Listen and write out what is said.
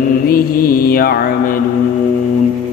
يعملون.